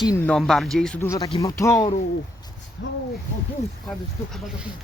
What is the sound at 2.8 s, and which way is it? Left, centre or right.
Speech, left.